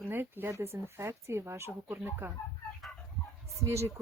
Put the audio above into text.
Курник для дезінфекції вашого курника. Свіжий.